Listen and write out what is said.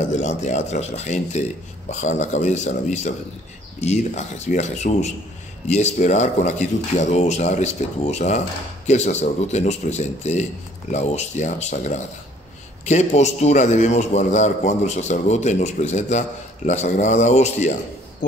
Adelante, atrás, la gente, bajar la cabeza, la vista, ir a recibir a Jesús y esperar con actitud piadosa, respetuosa, que el sacerdote nos presente la hostia sagrada. ¿Qué postura debemos guardar cuando el sacerdote nos presenta la sagrada hostia?